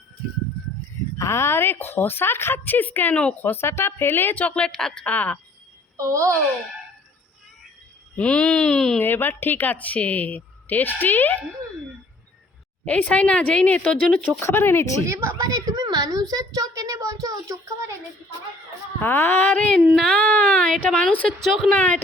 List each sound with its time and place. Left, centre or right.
1.2 s a woman's voice: left
3.5 s a woman's voice: left; by 4.7 s centre
4.7 s a woman's voice: centre
5.0 s a woman's voice: left
6.0 s a child's voice: right
8.1 s speech: centre
9.0 s a woman's voice: left
12.8 s a woman's voice: centre
14.2 s a woman's voice: left
15.0 s a child's voice: right
15.4 s a child's voice: right
18.9 s a woman's voice: left
21.4 s a woman's voice: centre
21.7 s a woman's voice: left